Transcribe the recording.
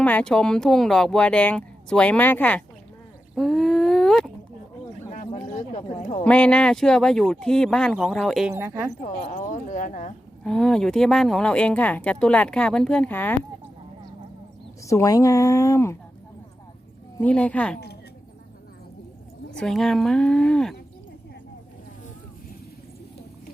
มาชมทุ่งดอกบัวแดงสวยมากค่ะ ปื๊ด ไม่น่าเชื่อว่าอยู่ที่บ้านของเราเองนะคะ อยู่ที่บ้านของเราเองค่ะจัตุรัสค่ะเพื่อนๆค่ะ สวยงาม นี่เลยค่ะ สวยงามมาก